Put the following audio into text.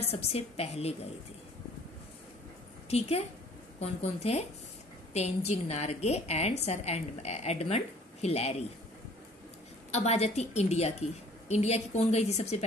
सबसे पहले गए थे। ठीक है, कौन कौन थे? Tenzing Norgay and sir Edmund Hillary. अब आ जाती इंडिया की। इंडिया की कौन गई थी सबसे पहले?